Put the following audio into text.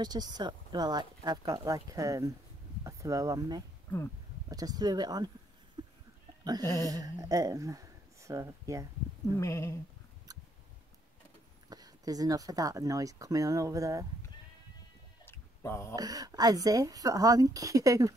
It's just so, well, I've got like a throw on me. I just threw it on. So yeah. Meh. There's enough of that noise coming on over there. As if on cue.